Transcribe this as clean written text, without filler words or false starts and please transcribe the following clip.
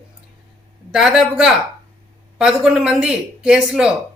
దాదాపుగా 11 మంది కేసులో.